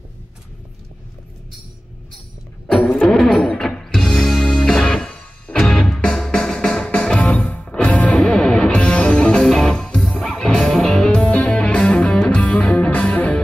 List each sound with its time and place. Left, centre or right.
3.1 s music: centre; by 7.6 s left
7.6 s music: left
11.2 s music: left
12.4 s music: left